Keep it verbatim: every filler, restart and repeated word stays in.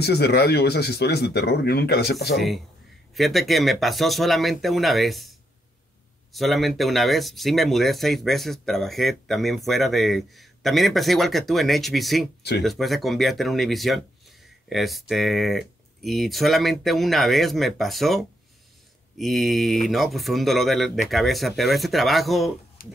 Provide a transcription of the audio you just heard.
De radio, esas historias de terror, yo nunca las he pasado. Sí. Fíjate que me pasó solamente una vez. Solamente una vez. Sí me mudé seis veces, trabajé también fuera de... También empecé igual que tú en H B C. Sí. Después se convierte en Univision. Este, y solamente una vez me pasó. Y no, pues fue un dolor de, de cabeza. Pero este trabajo,